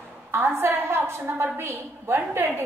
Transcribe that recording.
Answer आहे option number B, 120.